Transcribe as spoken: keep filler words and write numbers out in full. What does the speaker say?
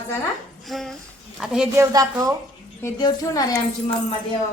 ना. आता हे देव दाखव. हे देव ठेवणार आहे आमची मम्मा देव.